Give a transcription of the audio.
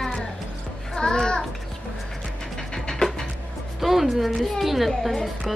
ストーンズなんで好きになったんですか？